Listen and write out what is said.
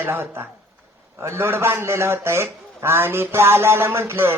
होता, लोड बांधलेला होता एक, आणि त्या आल्याला म्हटले.